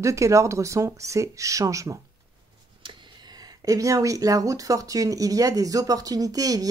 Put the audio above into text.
De quel ordre sont ces changements? Eh bien oui, la roue de fortune, il y a des opportunités, il